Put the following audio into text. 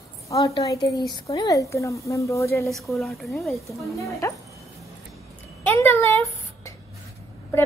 Auto అయితే తీసుకొని వెళ్తున్నాం. మేము రోజు వెళ్ళే స్కూల్ ఆటోనే వెళ్తున్నాం అనమాట. In the left.